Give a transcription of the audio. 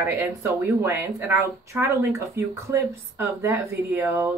And so we went, and I'll try to link a few clips of that video.